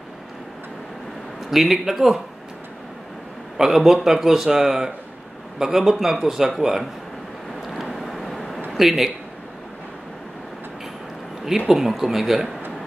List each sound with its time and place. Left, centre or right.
1.5 s a man's voice: centre
3.5 s a man's voice: centre
7.6 s vehicle: centre
8.7 s speech: centre
11.5 s a man's voice: centre